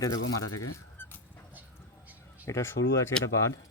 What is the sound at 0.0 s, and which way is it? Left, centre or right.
Speech, left.